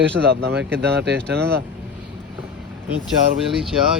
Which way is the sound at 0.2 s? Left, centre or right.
Right.